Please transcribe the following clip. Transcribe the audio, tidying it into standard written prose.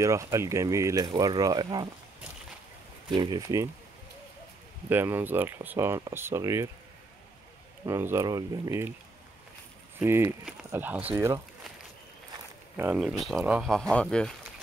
الجميلة والرائعة. زي ما شايفين ده منظر الحصان الصغير، منظره الجميل في الحصيرة. يعني بصراحة حاجة.